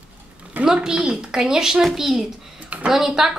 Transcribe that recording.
Но пилит, конечно, пилит. Но не так.